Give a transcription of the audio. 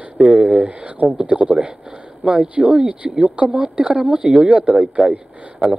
コンプってことで。まあ一応4日回ってからもし余裕あったら一回、